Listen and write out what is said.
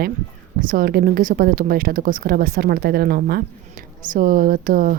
So ಅವ್ರಿಗೆ ನುಗ್ಗೆ ಸೊಪ್ಪು ಅಂದರೆ ತುಂಬ ಇಷ್ಟ, ಅದಕ್ಕೋಸ್ಕರ ಬಸ್ಸಾರು ಮಾಡ್ತಾಯಿದ್ದಾರೆ ನಮ್ಮಮ್ಮ. ಸೊ ಇವತ್ತು.